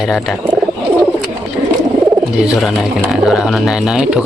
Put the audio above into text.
এরা ডাকবে যে জোড়া নেয় কিনা, জোড়া এখনো নেয় নাই।